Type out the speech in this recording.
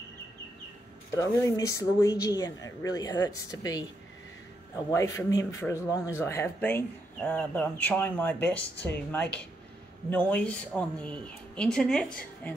But I really miss Luigi, and it really hurts to be away from him for as long as I have been. But I'm trying my best to make noise on the internet and